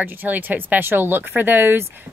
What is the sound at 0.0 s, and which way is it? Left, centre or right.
Speech, right.